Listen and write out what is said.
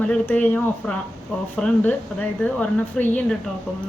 എടുത്തു കഴിഞ്ഞാൽ ഓഫറുണ്ട്. അതായത് ഒരെണ്ണം ഫ്രീ ഉണ്ട് കേട്ടോ. അപ്പം.